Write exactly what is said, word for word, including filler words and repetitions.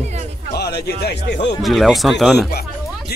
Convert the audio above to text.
De Léo Santana.